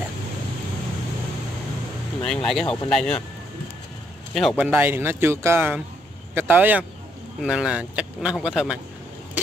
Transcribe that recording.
Mà ăn lại cái hột bên đây nữa. Cái hột bên đây thì nó chưa có tới á, nên là chắc nó không có thơm bằng.